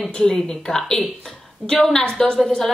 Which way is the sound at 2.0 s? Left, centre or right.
Centre.